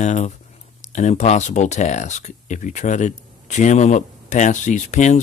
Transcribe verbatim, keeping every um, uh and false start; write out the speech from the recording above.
Have an impossible task. If you try to jam them up past these pins,